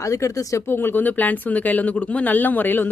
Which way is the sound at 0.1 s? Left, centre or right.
Left.